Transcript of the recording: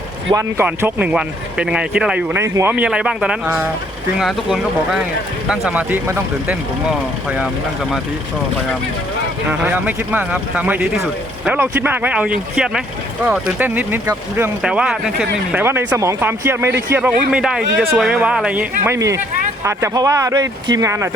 วันก่อนชกหนึ่งวันเป็นยังไงคิดอะไรอยู่ในหัวมีอะไรบ้างตอนนั้น ทีมงานทุกคนก็บอกให้ตั้งสมาธิไม่ต้องตื่นเต้น ผมก็พยายามตั้งสมาธิก็พยายาม อ่าฮะ พยายามไม่คิดมากครับทำให้ดีที่สุด แล้วเราคิดมากไหมเอาจริงเครียดไหม ก็ตื่นเต้นนิดๆครับเรื่อง แต่ว่า เรื่องเครียดไม่มี แต่ว่าในสมองความเครียดไม่ได้เครียดว่าอุ้ยไม่ได้จะซวยไหมวะอะไรอย่างงี้ไม่มีอาจจะเพราะว่าด้วยทีมงานอาจจะ